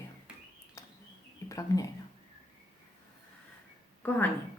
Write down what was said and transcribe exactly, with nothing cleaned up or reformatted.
I pragnienia. Kochani,